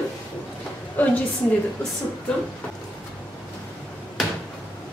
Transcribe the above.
Öncesinde de ısıttım.